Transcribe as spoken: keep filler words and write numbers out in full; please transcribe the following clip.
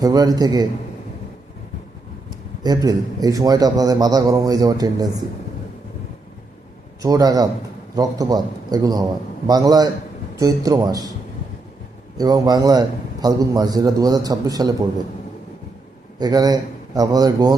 ফেব্রুয়ারি থেকে এপ্রিল এই সময়টা আপনাদের মাথা গরম হয়ে যাওয়ার টেন্ডেন্সি, চোট আঘাত, রক্তপাত এগুলো হওয়া। বাংলায় চৈত্র মাস এবং বাংলায় ফাল্গুন মাস, যেটা দু হাজার ছাব্বিশ সালে পড়বে, এখানে আপনাদের গ্রহণ।